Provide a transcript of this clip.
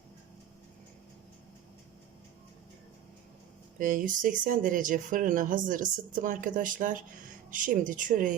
Ve 180 derece fırını hazır ısıttım arkadaşlar. Şimdi çöreği.